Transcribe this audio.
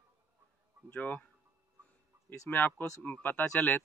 जो इसमें आपको पता चले।